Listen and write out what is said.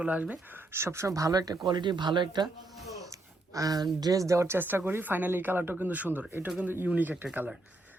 চলে আসবে। সবসময় ভালো একটা কোয়ালিটি, ভালো একটা ড্রেস দেওয়ার চেষ্টা করি। ফাইনালি এই কালারটাও কিন্তু সুন্দর, এটাও কিন্তু ইউনিক একটা কালার।